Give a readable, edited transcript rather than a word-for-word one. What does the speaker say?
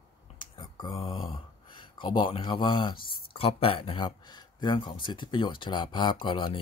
แล้วก็ เขาบอกนะครับว่าข้อ8นะครับ เรื่องของสิทธิประโยชน์ชราภาพกรณี